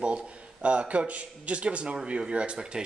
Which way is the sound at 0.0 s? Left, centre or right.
Right.